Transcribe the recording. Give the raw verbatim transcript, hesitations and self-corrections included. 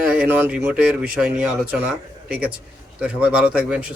N one রিমোটের বিষয় নিয়ে আলোচনা, ঠিক আছে। তো সবাই ভালো থাকবেন।